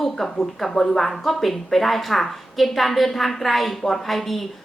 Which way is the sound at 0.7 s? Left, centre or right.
Centre.